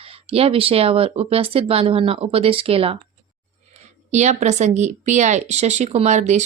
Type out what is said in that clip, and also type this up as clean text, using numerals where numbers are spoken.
या विषयावर उपस्थित बांधवांना उपदेश केला. या प्रसंगी PI Shashikumar.